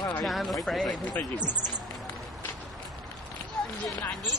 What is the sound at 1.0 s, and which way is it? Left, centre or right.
Speech, centre.